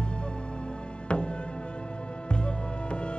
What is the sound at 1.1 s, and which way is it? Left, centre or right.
Music, left.